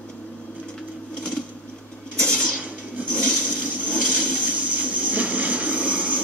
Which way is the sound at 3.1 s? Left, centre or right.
Centre.